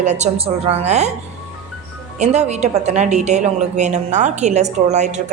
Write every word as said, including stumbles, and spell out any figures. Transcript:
லட்சம் சொல்கிறாங்க. இந்த வீட்டை பற்றின டீட்டெயில் உங்களுக்கு வேணும்னா கீழே ஸ்க்ரோல் ஆகிட்டு இருக்க.